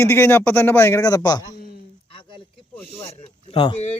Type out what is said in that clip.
നീന്തി കഴിഞ്ഞാൽ അപ്പൊ തന്നെ ഭയങ്കര കഥപ്പാ. അകലക്ക് പോയിട്ട് വരണം. ആ.